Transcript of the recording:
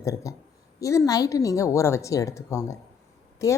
எடுத்திருக்கேன். இது நைட்டு நீங்கள் ஊற வச்சு எடுத்துக்கோங்க.